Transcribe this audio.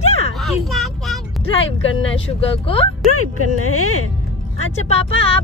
Drive करना है, sugar को ड्राइव करना है। अच्छा पापा आप।